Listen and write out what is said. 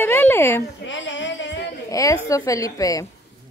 Dele. Eso, Felipe.